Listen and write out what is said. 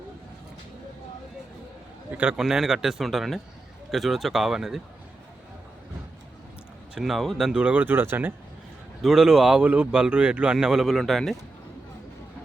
ఇక్కడ కొన్ని కట్టేస్తూ ఉంటారండి. ఇక్కడ చూడొచ్చు ఒక ఆవు అనేది, చిన్న ఆవు, దాని దూడ కూడా చూడొచ్చండి. దూడలు, ఆవులు, బలరు, ఎడ్లు అన్ని అవైలబుల్ ఉంటాయండి.